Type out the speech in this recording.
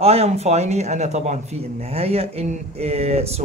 I am finally، أنا طبعا في النهاية، in.